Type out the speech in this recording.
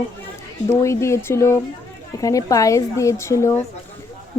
দই দিয়েছিল, এখানে পায়েস দিয়েছিল।